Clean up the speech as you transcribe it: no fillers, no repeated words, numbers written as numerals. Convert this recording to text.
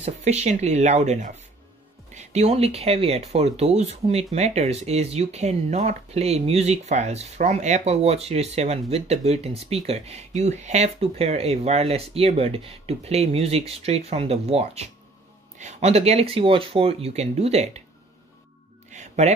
Sufficiently loud enough. The only caveat for those whom it matters is you cannot play music files from Apple Watch Series 7 with the built-in speaker. You have to pair a wireless earbud to play music straight from the watch. On the Galaxy Watch 4, you can do that. But